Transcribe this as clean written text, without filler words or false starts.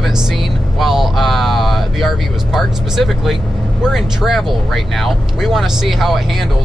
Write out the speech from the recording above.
Haven't seen while the RV was parked. Specifically, we're in travel right now. We want to see how it handles.